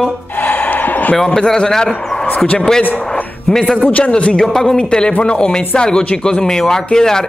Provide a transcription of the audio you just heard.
Me va a empezar a sonar. Escuchen pues. Me está escuchando. Si yo apago mi teléfono o me salgo, chicos, me va a quedar.